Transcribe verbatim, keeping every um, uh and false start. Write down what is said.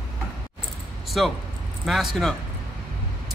So, masking up.